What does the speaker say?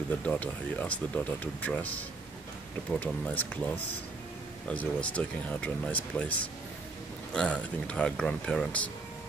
The daughter, he asked the daughter to dress, to put on nice clothes, as he was taking her to a nice place. I think to her grandparents.